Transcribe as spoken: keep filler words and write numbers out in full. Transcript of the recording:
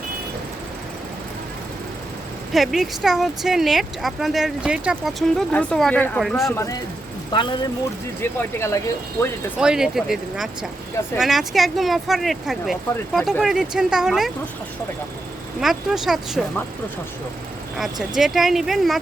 ফেব্রিক্সটা হচ্ছে নেট, আপনাদের যেটা পছন্দ দ্রুত অর্ডার করেন। শুধু মানে বানালে মর্জি যে কয় টাকা লাগে ওই রেটে ওই রেটে দিয়ে দেবেন। আচ্ছা, মানে আজকে একদম অফার রেট থাকবে। কত করে দিচ্ছেন তাহলে? মাত্র সাতশো টাকা। মাত্র সাতশো। মাত্র সাতশো। আচ্ছা, যেটাই নেবেন।